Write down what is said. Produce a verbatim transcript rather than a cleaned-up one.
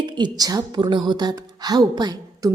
इच्छा पूर्ण होतात. हा उपाय तुम्ही.